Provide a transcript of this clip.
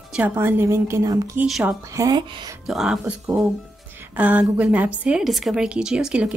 Japan living के नाम की शॉप है, तो आप उसको गूगल मैप से डिस्कवर कीजिए, उसकी।